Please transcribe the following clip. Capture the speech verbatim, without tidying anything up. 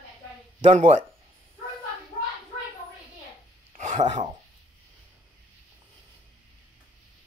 That, Jamie. Done what? Threw fucking rotten drink on me again. Wow.